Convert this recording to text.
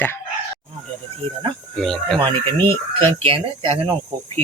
จ้ะ เดือดได้ที่แล้วเนาะ แม่นครับ ในหม้อนี่ก็มีเครื่องแกงเด้อจ้า น้องโขลกพริก